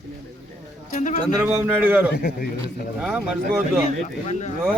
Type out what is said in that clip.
చంద్రబాబు నాయుడు గారు. మర్చిపోవద్దు.